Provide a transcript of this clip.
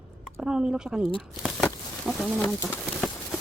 Parang umilaw siya kanina. Ito, ano naman to?